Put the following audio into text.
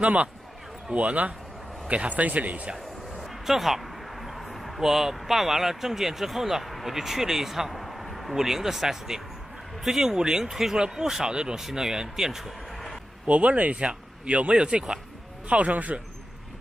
那么我呢，给他分析了一下，正好我办完了证件之后呢，我就去了一趟五菱的 4S 店。最近五菱推出了不少这种新能源电车，我问了一下有没有这款，号称是。